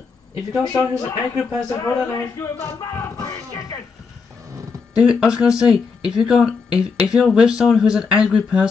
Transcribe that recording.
If you got someone who's an angry person, hold on. Dude, I was gonna say, if you're with someone who's an angry person.